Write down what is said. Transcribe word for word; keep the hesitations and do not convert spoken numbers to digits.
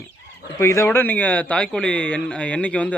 இப்போ இதை விட நீங்கள் தாய்க்கோழி எண் எண்ணிக்கை வந்து.